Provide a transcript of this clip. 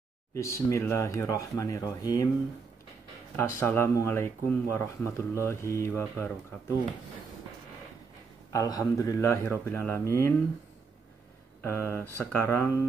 Bismillahirrahmanirrahim. Assalamualaikum warahmatullahi wabarakatuh. Alhamdulillahirabbil alamin. Sekarang